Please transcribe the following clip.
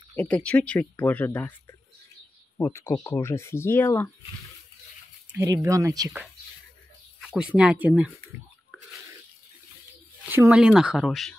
Это чуть-чуть позже даст. Вот сколько уже съела ребеночек вкуснятины. В общем, малина хорошая.